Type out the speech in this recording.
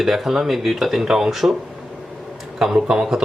দেখালাম এই দুইটা তিনটা অংশ কামরূপ কামাখ্যা।